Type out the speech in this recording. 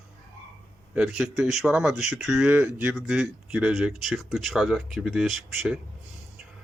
Erkekte iş var ama dişi tüye girdi girecek, çıktı çıkacak gibi değişik bir şey.